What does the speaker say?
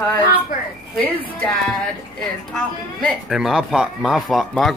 His dad is Poppy Mick. And my